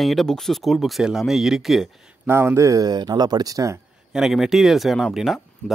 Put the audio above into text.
என்கிட்ட books, school books எல்லாமே இருக்குது, நான் வந்து நல்லா படிச்சிட்டேன், எனக்கு மெட்டீரியல்ஸ் வேணாம் அப்படின்னா.